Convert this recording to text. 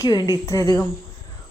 വേണ്ടി ഇത്രയധികം.